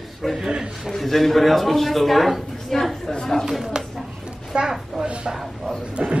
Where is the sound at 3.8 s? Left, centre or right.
Right.